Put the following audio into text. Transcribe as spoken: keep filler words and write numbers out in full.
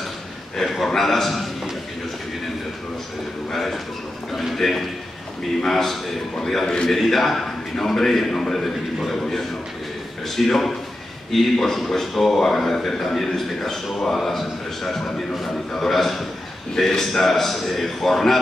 Eh, jornadas y aquellos que vienen de otros eh, lugares, pues lógicamente mi más eh, cordial bienvenida en mi nombre y en nombre del equipo de gobierno que presido y, por supuesto, agradecer también en este caso a las empresas también organizadoras de estas eh, jornadas.